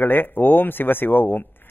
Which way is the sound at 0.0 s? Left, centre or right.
Left.